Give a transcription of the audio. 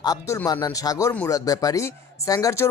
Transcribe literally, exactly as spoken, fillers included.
Abdul Mannan Sagar, Murad Bepari, Sengarchar.